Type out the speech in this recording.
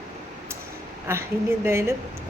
ഇനി എന്തായാലും.